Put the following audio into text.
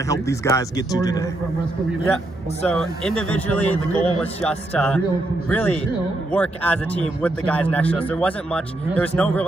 Help these guys get to today? Yeah, so individually, the goal was just to really work as a team with the guys next to us. There wasn't much, there was no real